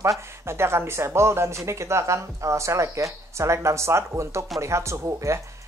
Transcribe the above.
Nanti akan disable dan di sini kita akan select ya, select dan start untuk melihat suhu ya.